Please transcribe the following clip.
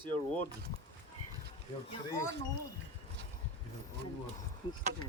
Your wood. Your tree. Own wood. Your own wood.